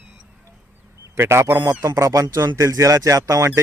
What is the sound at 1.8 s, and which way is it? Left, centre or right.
Speech, right.